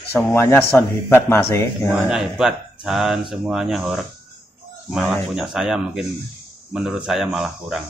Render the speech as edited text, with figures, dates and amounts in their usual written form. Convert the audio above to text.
Semuanya sound hebat, Mas. Semuanya hebat dan semuanya horeg. Malah punya saya mungkin menurut saya malah kurang.